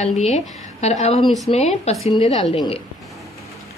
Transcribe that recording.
डाल दिए और अब हम इसमें पसंदे डाल देंगे।